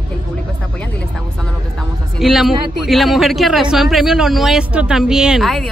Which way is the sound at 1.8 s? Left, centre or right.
Centre.